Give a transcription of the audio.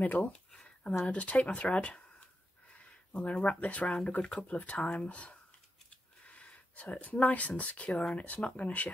Middle, and then I just take my thread. I'm going to wrap this round a good couple of times so it's nice and secure and it's not going to shift.